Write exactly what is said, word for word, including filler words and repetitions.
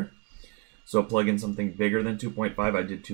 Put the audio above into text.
So plug in something bigger than two point five. I did two.